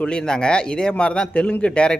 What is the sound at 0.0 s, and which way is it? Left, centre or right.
Speech, centre.